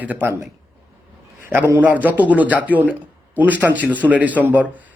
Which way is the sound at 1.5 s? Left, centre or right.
Right.